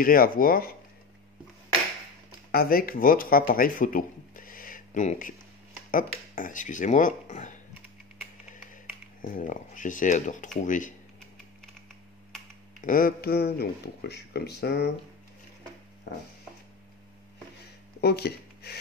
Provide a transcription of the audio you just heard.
Avoir avec votre appareil photo. Donc, hop, excusez-moi. Alors, j'essaie de retrouver. Hop, donc pourquoi je suis comme ça? Ah. Ok.